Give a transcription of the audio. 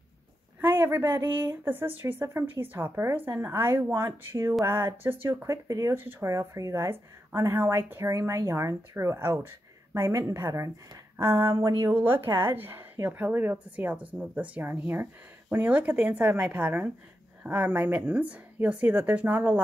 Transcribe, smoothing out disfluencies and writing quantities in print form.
Hi everybody, this is Teresa from Testoppers, and I want to just do a quick video tutorial for you guys on how I carry my yarn throughout my mitten pattern. When you look at, you'll probably be able to see, I'll just move this yarn here. When you look at the inside of my pattern, or my mittens, you'll see that there's not a lot.